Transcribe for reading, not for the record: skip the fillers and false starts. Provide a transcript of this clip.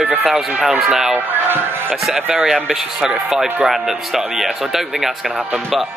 Over £1,000 now. I set a very ambitious target of 5 grand at the start of the year, so I don't think that's going to happen, but